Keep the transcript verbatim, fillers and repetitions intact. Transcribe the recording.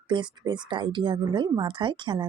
Best best আইডিয়াগুলোই মাথায় খেলা।